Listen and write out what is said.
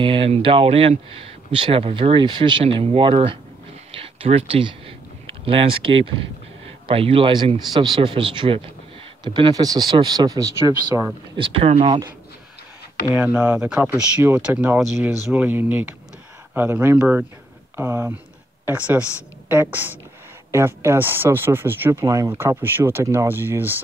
And dialed in, we should have a very efficient and water thrifty landscape by utilizing subsurface drip. The benefits of subsurface drips is paramount, and the CopperShield technology is really unique. The Rainbird XFS subsurface drip line with CopperShield technology is